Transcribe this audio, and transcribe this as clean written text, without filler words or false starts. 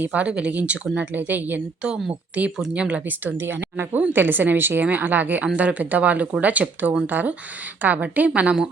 దీపాలు వెలిగించుకున్నట్లయితే ఎంతో ముక్తి పుణ్యం లభిస్తుంది అని మనకు తెలిసిన విషయమే. అలాగే అందరూ పెద్దవాళ్ళు కూడా చెప్తూ ఉంటారు. కాబట్టి మనము.